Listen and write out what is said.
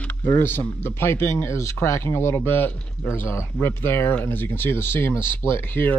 There is some, the piping is cracking a little bit. There's a rip there, and as you can see, the seam is split here.